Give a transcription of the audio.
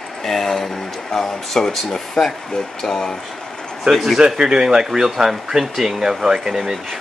And so it's an effect that... So it's as if you're doing like real-time printing of like an image.